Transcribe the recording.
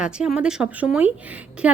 আছে। আমাদের সবসময়ই খেয়াল।